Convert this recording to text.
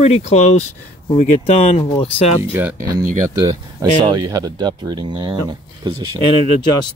Pretty close. When we get done, we'll accept. You got the, I saw you had a depth reading there and a position. And it adjusts.